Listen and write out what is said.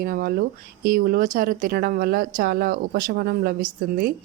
వాళ్ళు ఈ ఉలవచారు తినడం వల్ల చాలా ఉపశమనం లభిస్తుంది.